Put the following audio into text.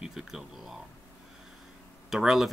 You could go along. The relevant